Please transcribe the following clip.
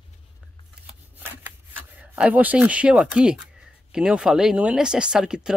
Aí você encheu aqui, que nem eu falei, não é necessário que